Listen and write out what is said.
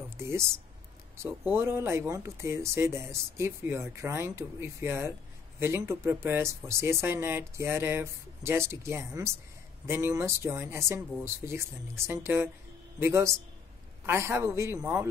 Of this. So overall, I want to say this: if you are willing to prepare for CSIR NET, JRF, JEST exams, then you must join SN Bose Physics Learning Center, because I have a very marvelous